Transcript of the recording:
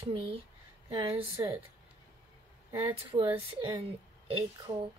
Me, Lion said. That was an echo.